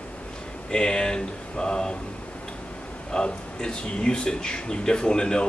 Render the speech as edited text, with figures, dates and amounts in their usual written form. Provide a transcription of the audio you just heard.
And its usage. You definitely want to know